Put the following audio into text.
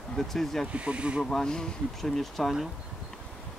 Decyzjach i podróżowaniu i przemieszczaniu.